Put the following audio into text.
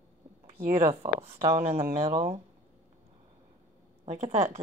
Beautiful stone in the middle. Look at that.